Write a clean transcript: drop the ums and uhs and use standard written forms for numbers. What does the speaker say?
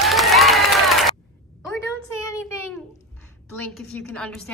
Yeah! Or don't say anything. Blink if you can understand.